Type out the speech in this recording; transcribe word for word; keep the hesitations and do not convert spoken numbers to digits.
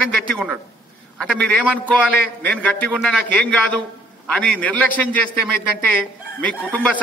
గట్టిగా ఉన్నాడు. అంటే మీరేమనుకోవాలి, నేను గట్టిగా ఉన్నా నాకేం కాదు అని నిర్లక్ష్యం చేస్తే ఏమైందంటే మీ కుటుంబ.